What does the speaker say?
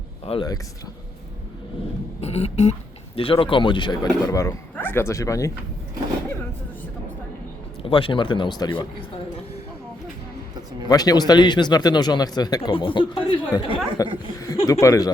Ale ekstra. Jezioro Como dzisiaj, pani Barbaro. Zgadza się pani? Nie wiem, co się tam ustalili. Właśnie Martyna ustaliła. Właśnie ustaliliśmy z Martyną, że ona chce Como. Do Paryża.